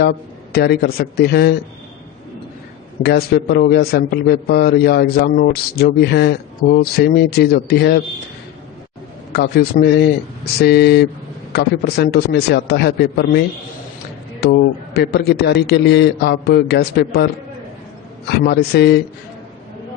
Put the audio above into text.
आप तैयारी कर सकते हैं। गैस पेपर हो गया, सैम्पल पेपर या एग्ज़ाम नोट्स जो भी हैं वो सेम ही चीज़ होती है। काफ़ी उसमें से काफ़ी परसेंट उसमें से आता है पेपर में। तो पेपर की तैयारी के लिए आप गैस पेपर हमारे से।